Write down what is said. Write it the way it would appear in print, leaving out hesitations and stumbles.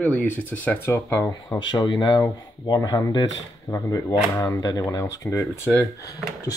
Really easy to set up. I'll show you now. One-handed. If I can do it with one hand, anyone else can do it with two. Just